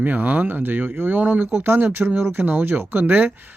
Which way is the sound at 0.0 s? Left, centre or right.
Right.